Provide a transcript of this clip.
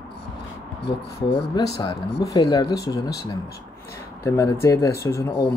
Look for və s. Yəni bu feillərdə sözünü silinmir. Deməli, C-də sözünü olmayan.